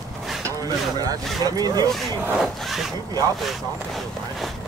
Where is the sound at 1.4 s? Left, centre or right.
Right.